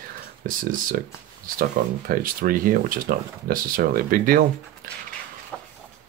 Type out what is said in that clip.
This is stuck on page 3 here, which is not necessarily a big deal.